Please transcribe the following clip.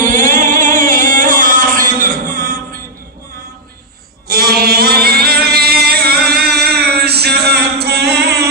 واحدة وهو الذي أنشأكم.